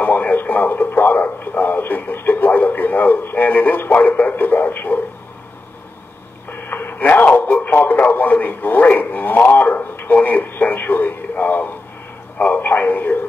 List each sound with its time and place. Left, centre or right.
0.0 s radio: left
6.5 s radio: left
12.4 s a sound: left